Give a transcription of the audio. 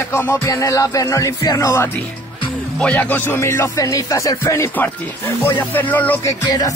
Como viene el averno, el infierno va a ti. Voy a consumir los cenizas, el Fénix Party. Voy a hacerlo lo que quieras.